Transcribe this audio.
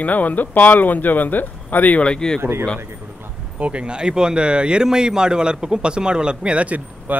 வந்து பால் கொஞ்சம் வந்து அதிக விலைக்கு கொடுக்கலாம். ஓகேங்கண்ணா. இப்போ அந்த எருமை மாடு வளர்ப்புக்கும் பசுமாடு வளர்ப்புக்கும் ஏதாச்சும்